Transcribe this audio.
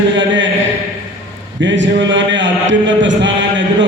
కానీ దేశంలోనే అత్యున్నత స్థానాన్ని.